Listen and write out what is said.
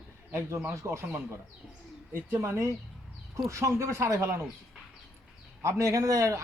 একজন মানুষকে অসম্মান করা। এর চেয়ে মানে খুব সংক্ষেপে সারে ফেলানো উচিত। আপনি এখানে।